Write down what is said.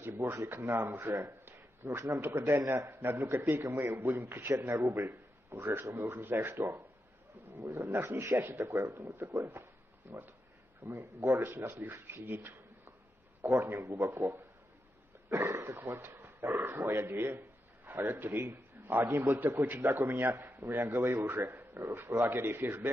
Божьей к нам же. Потому что нам только дай на одну копейку, мы будем кричать на рубль уже, что мы уже не знаем что. Наше несчастье такое, вот такое. Вот. Мы, гордость у нас лишь сидит корнем глубоко. Так вот, а я две, а я три. А один был такой чудак у меня, я говорил уже, в лагере Фишбек.